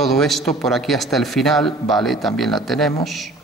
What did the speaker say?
Todo esto por aquí hasta el final, vale, también la tenemos.